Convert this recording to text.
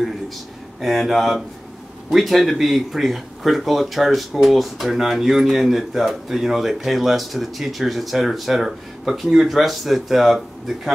Communities. And we tend to be pretty critical of charter schools, that they're non-union, that you know, they pay less to the teachers, et cetera, et cetera. But can you address that the